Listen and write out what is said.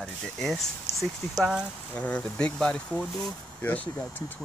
The S65, the big body four door. This shit got 220.